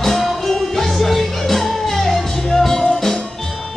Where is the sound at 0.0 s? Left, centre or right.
Centre.